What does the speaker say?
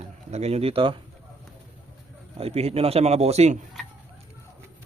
Lagay nyo dito. Ipihit nyo lang siya, mga bossing.